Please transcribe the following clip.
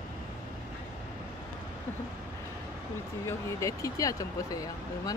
우리 집 여기 레티지아 좀 보세요. 얼마나